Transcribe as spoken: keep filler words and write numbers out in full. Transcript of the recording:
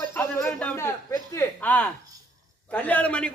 அதெல்லாம் டவுட். பெற்று ஆ கல்யாணம் பண்ணி.